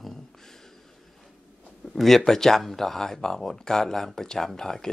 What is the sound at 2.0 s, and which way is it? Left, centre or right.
Speech, centre.